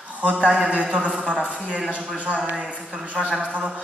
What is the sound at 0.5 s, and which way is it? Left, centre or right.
A woman's voice, right.